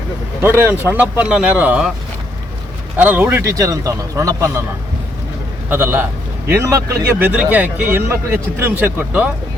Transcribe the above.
ನೋಡ್ರಿ, ಅವ್ನು ಸಣ್ಣಪ್ಪನ ಯಾರೋ ಯಾರೋ ರೌಡಿ ಟೀಚರ್ ಅಂತ ಅವನು ಸಣ್ಣಪ್ಪನ. ಅದಲ್ಲ, ಹೆಣ್ಮಕ್ಳಿಗೆ ಬೆದರಿಕೆ ಹಾಕಿ, ಹೆಣ್ಮಕ್ಳಿಗೆ ಚಿತ್ರಹಿಂಸೆ ಕೊಟ್ಟು.